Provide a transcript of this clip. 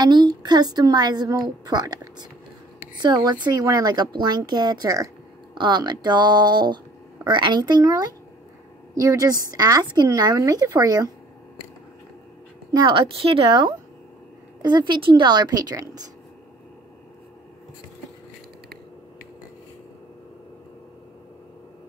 Any customizable product. So let's say you wanted like a blanket or a doll or anything really. You would just ask and I would make it for you. Now a kiddo is a $15 patron.